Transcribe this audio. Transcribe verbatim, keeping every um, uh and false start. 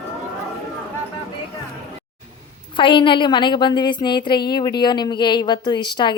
Finally ಮನೆಗೆ ಬಂದ್ವಿ ಸ್ನೇಹಿತರೆ. ಈ ವಿಡಿಯೋ ನಿಮಗೆ ಇವತ್ತು ಇಷ್ಟ ಆಗಿದೆ.